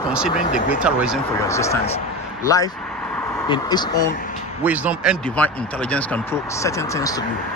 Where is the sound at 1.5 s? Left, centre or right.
Centre.